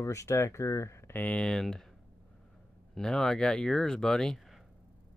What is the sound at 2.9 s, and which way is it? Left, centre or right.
Speech, centre.